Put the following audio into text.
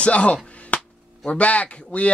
So, we're back. We